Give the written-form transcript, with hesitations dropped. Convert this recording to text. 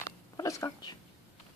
Butterscotch.